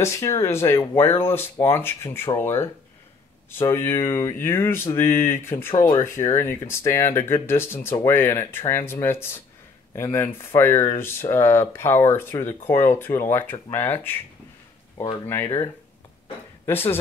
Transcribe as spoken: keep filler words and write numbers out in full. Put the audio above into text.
This here is a wireless launch controller. So you use the controller here and you can stand a good distance away and it transmits and then fires uh, power through the coil to an electric match or igniter. This is